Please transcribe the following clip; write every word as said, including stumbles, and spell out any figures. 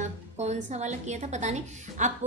कौन सा वाला किया था पता नहीं। आप।